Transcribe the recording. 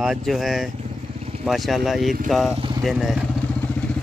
आज जो है माशाअल्लाह ईद का दिन है।